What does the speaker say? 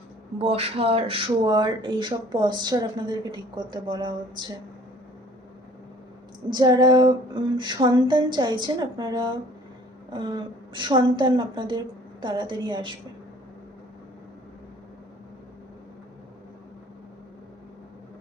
বসার, শোয়ার এইসব পশ্চার আপনাদেরকে ঠিক করতে বলা হচ্ছে। যারা সন্তান চাইছেন আপনারা, সন্তান আপনাদের তাড়াতাড়ি আসবে।